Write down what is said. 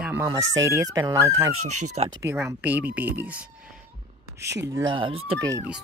That Mama Sadie, it's been a long time since she's got to be around baby babies. She loves the babies.